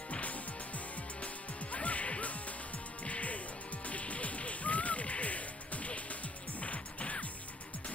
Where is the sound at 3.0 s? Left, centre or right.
Left.